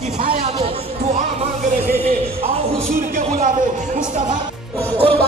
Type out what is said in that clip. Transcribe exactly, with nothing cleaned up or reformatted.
की साया में दुआ मांग रहे हैं। आओ हुजूर के गुलामों, मुस्तफा। कुर्बान।